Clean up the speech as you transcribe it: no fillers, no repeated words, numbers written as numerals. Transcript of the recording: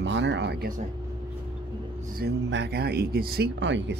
Monitor. Oh, I guess I zoom back out. You can see. Oh, you can.